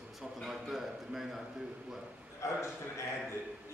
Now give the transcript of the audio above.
Something like that, they may not do it. What? I was just going to add that.